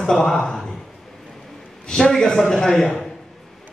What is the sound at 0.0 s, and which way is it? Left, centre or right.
Speech, centre.